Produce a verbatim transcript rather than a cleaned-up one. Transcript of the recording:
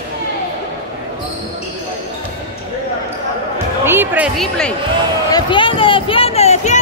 Replay, replay. Defiende, defiende, defiende.